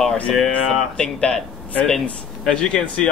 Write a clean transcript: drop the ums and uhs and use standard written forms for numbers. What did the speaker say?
Or something that spins. As you can see,